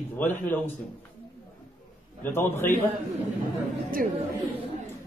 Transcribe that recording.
ونحن له مسلمون. Is dat allemaal begrepen? Tuurlijk.